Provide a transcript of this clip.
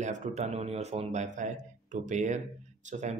Have to turn on your phone Wi-Fi to pair. So fam,